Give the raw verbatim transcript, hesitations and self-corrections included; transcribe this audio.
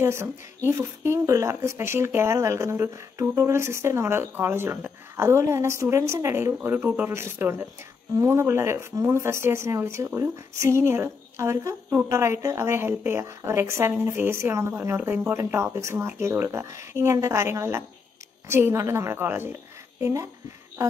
ടീച്ചേഴ്സും ഈ ഫിഫ്റ്റീൻ പിള്ളേർക്ക് സ്പെഷ്യൽ കെയർ നൽകുന്ന ഒരു ട്യൂട്ടോറിയൽ സിസ്റ്റം നമ്മുടെ കോളേജിലുണ്ട്. അതുപോലെ തന്നെ സ്റ്റുഡൻസിന്റെ ഇടയിലും ഒരു ട്യൂട്ടോറിയൽ സിസ്റ്റം ഉണ്ട്. മൂന്ന് പിള്ളേർ, മൂന്ന് ഫസ്റ്റ് ഇയേഴ്സിനെ വിളിച്ച് ഒരു സീനിയർ അവർക്ക് ട്യൂട്ടറായിട്ട് അവരെ ഹെൽപ്പ് ചെയ്യുക, അവരുടെ എക്സാം എങ്ങനെ ഫേസ് ചെയ്യണമെന്ന് പറഞ്ഞു കൊടുക്കുക, important topics mark ചെയ്ത് കൊടുക്കുക, ഇങ്ങനത്തെ കാര്യങ്ങളെല്ലാം ചെയ്യുന്നുണ്ട് നമ്മുടെ കോളേജിൽ. പിന്നെ.